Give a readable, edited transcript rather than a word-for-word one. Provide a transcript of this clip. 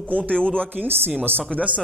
Conteúdo aqui em cima, só que dessa